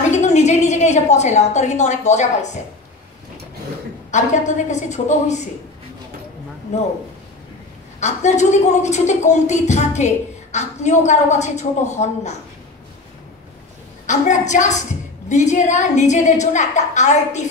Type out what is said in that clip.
আমি কিন্তু নিজেই নিজেকে এই যে পচাইলাম, আপনারা কিন্তু অনেক মজা পাইছে। আমি কি আপনাদের কাছে ছোট হইছি? নো। আপনার যদি কোনো কিছুতে কমতি থাকে, আপনিও কারো কাছে ছোট হন না। আমরা জাস্ট নিজেরা নিজেদের জন্য একটা।